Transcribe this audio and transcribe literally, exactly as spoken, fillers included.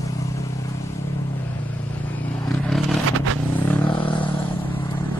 (no speech)